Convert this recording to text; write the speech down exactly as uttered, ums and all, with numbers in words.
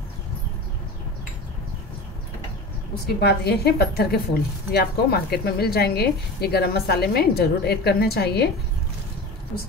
उसके बाद ये है पत्थर के फूल, ये आपको मार्केट में मिल जाएंगे। ये गरम मसाले में ज़रूर ऐड करने चाहिए। उस